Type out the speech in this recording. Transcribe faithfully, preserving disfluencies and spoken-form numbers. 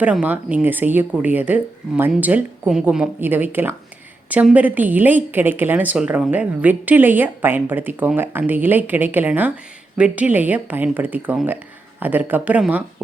அப்புறமா நீங்கள் செய்யக்கூடியது மஞ்சள், குங்குமம் இதை வைக்கலாம். செம்பருத்தி இலை கிடைக்கலன்னு சொல்கிறவங்க வெற்றிலையை பயன்படுத்திக்கோங்க. அந்த இலை கிடைக்கலன்னா வெற்றிலையை பயன்படுத்திக்கோங்க. அதற்கப்புறமா.